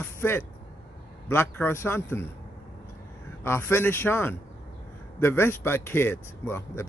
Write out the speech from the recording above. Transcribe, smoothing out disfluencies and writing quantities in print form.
Fit, Black Krrsantan, Finish On, the Vespa Kids. Well, the